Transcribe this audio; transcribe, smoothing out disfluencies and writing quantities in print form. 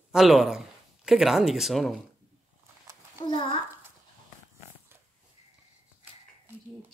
Allora, che grandi che sono. No.